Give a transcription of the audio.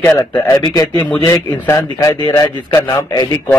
क्या लगता है? एबी कहती है मुझे एक इंसान दिखाई दे रहा है जिसका नाम एडी।